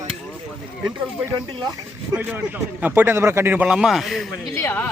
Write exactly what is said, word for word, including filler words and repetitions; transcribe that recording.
Interval போயிட்டு வந்துட்டீங்களா? போயிட்டு அந்த அப்புறம் கண்டினியூ பண்ணலாமா? இல்லையா?